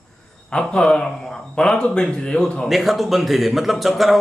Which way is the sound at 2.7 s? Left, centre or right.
Centre.